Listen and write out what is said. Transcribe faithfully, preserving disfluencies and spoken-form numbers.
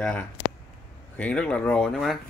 Dạ. Khiển rất là rồ nha bác.